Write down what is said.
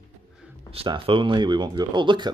Staff only, we won't go. Oh, look at